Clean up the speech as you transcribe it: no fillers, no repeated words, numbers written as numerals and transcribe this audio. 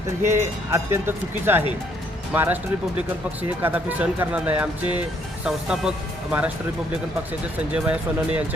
तर हे अत्यंत चुकीचं आहे. महाराष्ट्र रिपब्लिकन पक्ष हे कदापि सहन करणार नाही. आमचे संस्थापक महाराष्ट्र रिपब्लिकन पक्षाचे संजयभाई सोनवणे यांच्या.